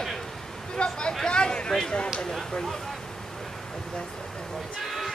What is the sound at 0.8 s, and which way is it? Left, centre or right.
Vehicle, left.